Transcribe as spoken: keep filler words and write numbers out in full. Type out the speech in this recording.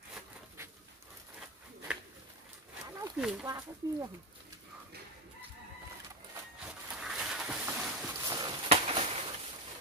Đã nói chiều qua cái kia hả?